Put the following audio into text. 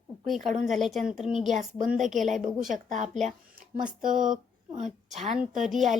उकळी काढून झाल्याच्यानंतर मी गॅस बंद केला आहे. बघू शकता आपल्या मस्त छान तरी आली.